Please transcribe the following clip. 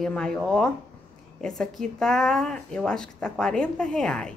Maior. Essa aqui tá, eu acho que tá R$ 40.